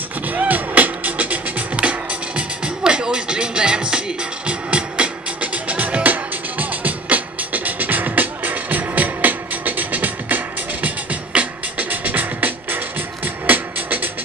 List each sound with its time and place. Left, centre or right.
0.3 s music: right
1.8 s music: right